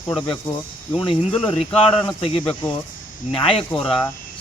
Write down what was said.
ಕೊಡಬೇಕು, ಇವನು ಹಿಂದಲೂ ರಿಕಾರ್ಡನ್ನು ತೆಗಿಬೇಕು. ನ್ಯಾಯಕೋರ.